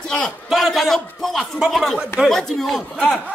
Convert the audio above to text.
Tɔnɔ tɔnɔ. Power so. Wagye mi hɔ.